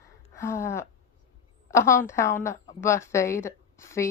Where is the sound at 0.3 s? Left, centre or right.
Centre.